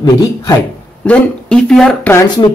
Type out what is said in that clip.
Very high. Then if we are transmitting